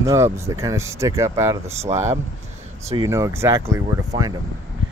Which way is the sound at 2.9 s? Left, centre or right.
Centre.